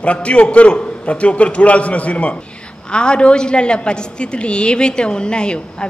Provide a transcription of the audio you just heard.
ప్రతి ఒక్కరు చూడాల్సిన సినిమా. ఆ రోజులలో పరిస్థితులు ఏవైతే ఉన్నాయో.